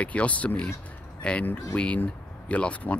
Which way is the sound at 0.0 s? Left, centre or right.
Left.